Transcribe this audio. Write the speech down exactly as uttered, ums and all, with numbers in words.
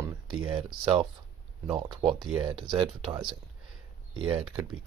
The ad itself, not what the ad is advertising. The ad could be.